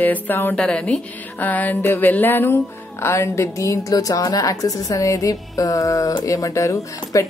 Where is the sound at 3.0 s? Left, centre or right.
Left.